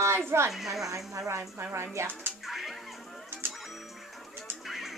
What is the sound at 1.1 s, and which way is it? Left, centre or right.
A child's voice, right.